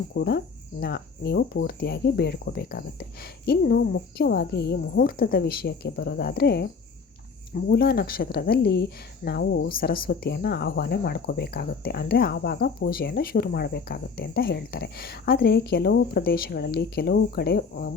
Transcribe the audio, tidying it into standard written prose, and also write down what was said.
ಕೂಡ ನೀವು ಪೂರ್ತಿಯಾಗಿ ಬೇಡ್ಕೋಬೇಕಾಗುತ್ತೆ. ಇನ್ನು ಮುಖ್ಯವಾಗಿ ಮುಹೂರ್ತದ ವಿಷಯಕ್ಕೆ ಬರೋದಾದರೆ, ಮೂಲ ನಕ್ಷತ್ರದಲ್ಲಿ ನಾವು ಸರಸ್ವತಿಯನ್ನು ಆಹ್ವಾನ ಮಾಡ್ಕೋಬೇಕಾಗುತ್ತೆ. ಅಂದರೆ ಆವಾಗ ಪೂಜೆಯನ್ನು ಶುರು ಮಾಡಬೇಕಾಗುತ್ತೆ ಅಂತ ಹೇಳ್ತಾರೆ. ಆದರೆ ಕೆಲವು ಪ್ರದೇಶಗಳಲ್ಲಿ ಕೆಲವು ಕಡೆ.